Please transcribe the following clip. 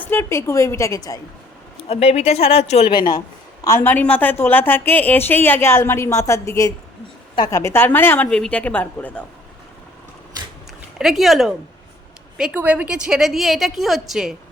আসলে পেকু বেবিটাকে চাই, বেবিটা ছাড়া চলবে না। আলমারির মাথায় তোলা থাকে, এসেই আগে আলমারির মাথার দিকে তাকাবে, তার মানে আমার বেবিটাকে বার করে দাও। এটা কি হলো? পেকু বেবিকে ছেড়ে দিয়ে এটা কি হচ্ছে?